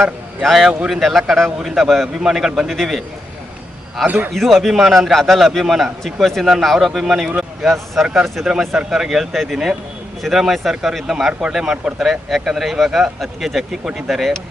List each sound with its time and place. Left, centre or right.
0.4 s a man's voice: centre
4.0 s a man's voice: right
4.4 s a man's voice: centre